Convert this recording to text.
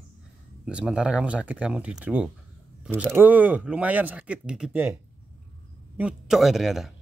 Untuk sementara kamu sakit, kamu di berusaha. Lumayan sakit gigitnya. Nyucok ya ternyata.